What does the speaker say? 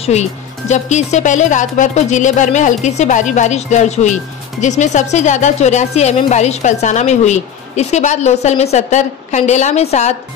हुई, जबकि इससे पहले रात भर को जिले भर में हल्की से भारी बारिश दर्ज हुई, जिसमें सबसे ज्यादा 84 mm बारिश पलसाना में हुई। इसके बाद लोसल में 70, खंडेला में 7,